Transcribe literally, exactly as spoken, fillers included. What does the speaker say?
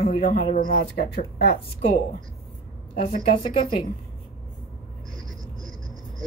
We don't have to wear mask at, at school. That's a, that's a good thing.